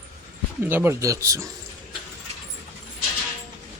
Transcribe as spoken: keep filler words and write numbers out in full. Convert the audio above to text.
જબરજસ્ત છે.